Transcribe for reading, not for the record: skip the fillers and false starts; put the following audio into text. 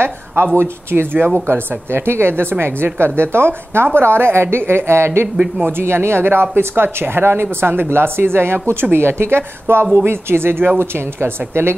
आप वो चीज़ जो है वो कर सकते हैं, ठीक है। इधर से मैं एग्जिट कर देता हूँ। यहाँ पर आ रहा है एडिट बिटमोजी, यानी अगर आप इसका चेहरा नहीं पसंद, ग्लासेस है या कुछ भी है, ठीक है, तो आप वो भी चीज़ें जो है वो चेंज कर सकते हैं। लेकिन